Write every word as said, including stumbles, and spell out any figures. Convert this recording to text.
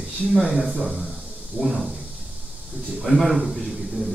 십 마이너스 얼마나? 오 나오겠지. 그치? 얼마를 곱해줬기 때문에?